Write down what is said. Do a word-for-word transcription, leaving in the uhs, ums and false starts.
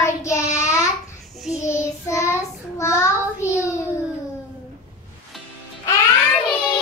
Forget Jesus love you. And